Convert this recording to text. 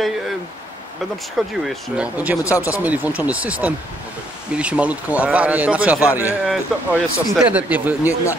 Będą przychodziły jeszcze. No, będziemy cały czas mieli włączony system. Mieliśmy malutką awarię, znaczy awarię. To, o, jest Internet nie.